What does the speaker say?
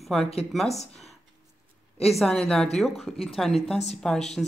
Fark etmez. Eczanelerde yok. İnternetten siparişinizi